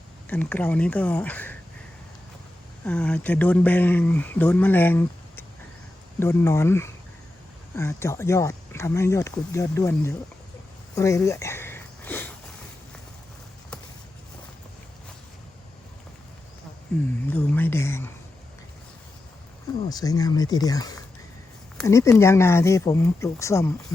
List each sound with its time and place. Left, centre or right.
0.3 s speech: centre
2.8 s speech: centre
10.9 s sniff: centre
17.2 s speech: centre
19.9 s speech: centre